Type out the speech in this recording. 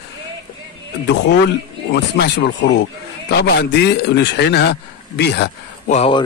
الدخول وما تسمحش بالخروج. طبعا دي نشحنها بيها وهو.